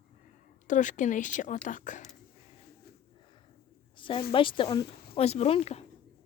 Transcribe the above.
Трошки нижче, отак. Все, бачите, ось брунька.